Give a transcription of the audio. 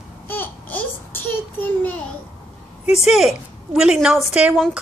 It is kidding me. Is it? Will it not stay one